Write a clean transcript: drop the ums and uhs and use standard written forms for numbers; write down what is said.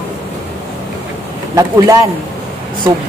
Nag-ulan. So,